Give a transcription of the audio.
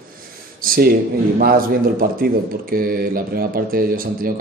Sí, y más viendo el partido, porque la primera parte ellos han tenido.